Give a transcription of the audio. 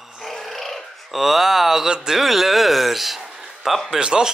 Vá, hvað duglegur. Pabbi er stoltur.